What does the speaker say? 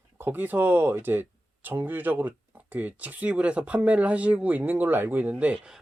거기서 이제 정규적으로 그 직수입을 해서 판매를 하시고 있는 걸로 알고 있는데.